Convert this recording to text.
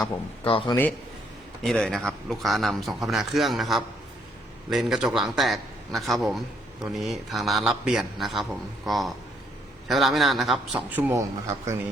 ครับผมก็เครื่องนี้ นี่เลยนะครับ ลูกค้านำส่งเข้ามาเครื่องนะครับ เลนส์กระจกหลังแตกนะครับผมตัวนี้ทางร้านรับเปลี่ยนนะครับผมก็ ใช้เวลาไม่นานนะครับ2 ชั่วโมงนะครับเครื่องนี้